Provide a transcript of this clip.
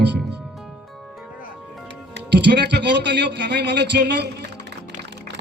তো জোরে একটা করতালি হোক কানাই মালের জন্য।